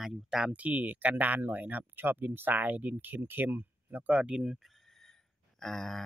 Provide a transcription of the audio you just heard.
อยู่ตามที่กันดารหน่อยนะครับ ชอบดินทรายดินเค็มๆแล้วก็ดิน